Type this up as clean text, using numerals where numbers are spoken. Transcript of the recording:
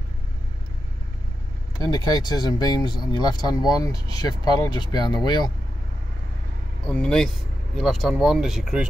Indicators and beams on your left hand wand, shift paddle just behind the wheel. Underneath your left hand wand is your cruise